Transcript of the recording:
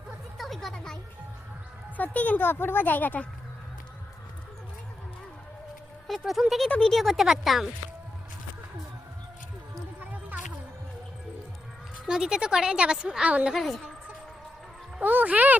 অভিজ্ঞতা নাই। সত্যি কিন্তু অপূর্ব জায়গাটা। তাহলে প্রথম থেকেই তো ভিডিও করতে পারতাম। নদীতে তো করে যাবার সময় অন্ধকার হয়ে যায়। ও হ্যাঁ।